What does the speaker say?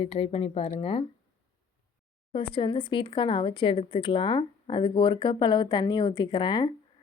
Try பண்ணி பாருங்கள். First வந்து ஸ்வீட் கார்ன் அவிச்சு எடுத்துக்கலாம். அதுக்கு 1 கப் அளவு தண்ணி ஊற்றிக்கிறேன்.